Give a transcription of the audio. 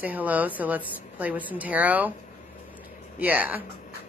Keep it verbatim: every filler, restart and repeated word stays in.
Say hello, so let's play with some tarot. Yeah.